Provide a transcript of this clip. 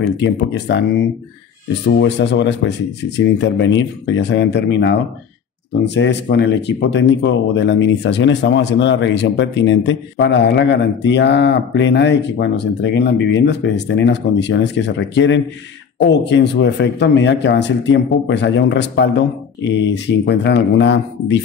El tiempo que estuvo estas obras pues sin intervenir, pues ya se habían terminado. Entonces, con el equipo técnico de la administración estamos haciendo la revisión pertinente para dar la garantía plena de que cuando se entreguen las viviendas pues estén en las condiciones que se requieren o que en su efecto, a medida que avance el tiempo, pues haya un respaldo y si encuentran alguna